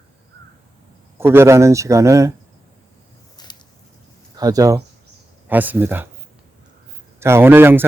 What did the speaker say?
구별하는 시간을 가져봤습니다. 자, 오늘 영상.